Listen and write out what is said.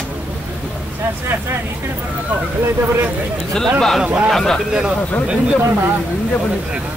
ಸ್ವಲ್ಪ.